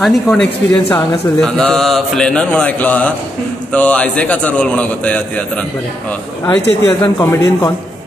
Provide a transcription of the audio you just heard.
आनी कोण एक्सपिरियन्स हांगासरले? हांगा फ्लेनन म्हणून ऐकलो आहा, तो आयजेकाचो रोल म्हणून करता ह्या तियात्रान. आयच्या तियात्रान कॉमेडियन कोण?